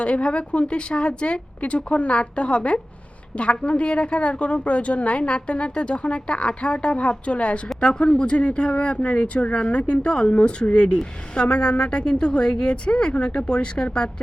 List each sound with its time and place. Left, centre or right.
0.0 s a woman's voice: left